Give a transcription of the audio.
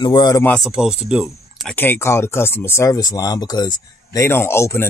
In the world am I supposed to do? I can't call the customer service line because they don't open.